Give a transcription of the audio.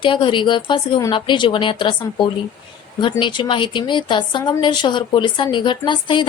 त्या घरी गळफास घेऊन आपली जीवनयात्रा संपवली. घटनेची माहिती मिळताच संगमनेर शहर पोलिसांनी घटनास्थळी.